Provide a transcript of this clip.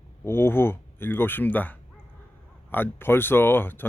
오후 7시입니다. 아, 벌써.